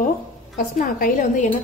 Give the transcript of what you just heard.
first நான் கையில் வந்து எண்ணெய்